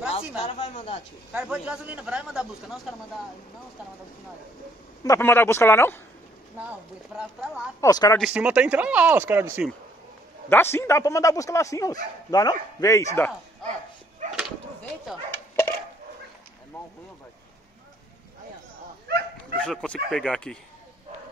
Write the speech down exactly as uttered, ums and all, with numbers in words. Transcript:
Pra cima. Os caras vão mandar, tio. Cara, de gasolina, vai mandar busca. Não, os caras mandam. Não, os caras mandam busca nós. Não dá pra mandar busca lá, não? Não, pra, pra lá. Ó, os caras de cima tá entrando lá, ó, os caras de cima. Dá sim, dá pra mandar busca lá sim, ó. Dá não? Vê aí se dá. Ó, ó. Aproveita, ó. É mó ruim, Roberto. Aí, ó, ó. Deixa eu conseguir pegar aqui.